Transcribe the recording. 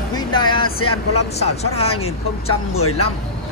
Hyundai Accent có năm sản xuất 2015.